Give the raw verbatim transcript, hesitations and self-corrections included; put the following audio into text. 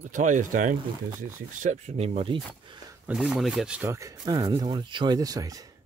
The tyres down because it's exceptionally muddy. I didn't want to get stuck, and I wanted to try this out.